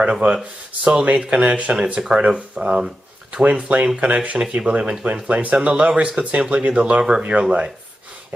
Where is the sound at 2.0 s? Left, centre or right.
Centre.